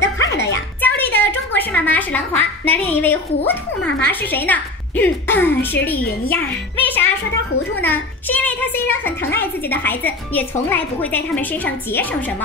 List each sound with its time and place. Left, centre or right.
0.2 s music: left
0.7 s a sound: centre
4.0 s a woman's voice: centre